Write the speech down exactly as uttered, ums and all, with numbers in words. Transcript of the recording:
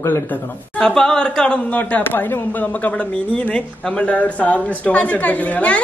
എടുത്തേക്കണം. അപ്പൊ ആ വർക്ക് അവിടെ നിന്നോട്ടെ. അപ്പൊ അതിന് മുമ്പ് നമുക്ക് അവിടെ മിനിന്ന് നമ്മളുടെ ആ ഒരു സാധനം സ്റ്റോൺസ് എടുത്തേക്കണം.